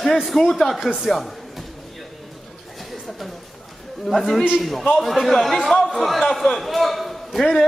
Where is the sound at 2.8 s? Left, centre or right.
Centre.